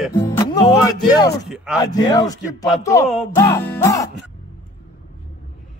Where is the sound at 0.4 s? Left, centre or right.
Centre.